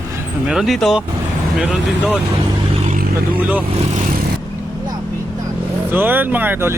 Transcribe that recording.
Meron dito, meron din doon sa dulo. So yun mga idol,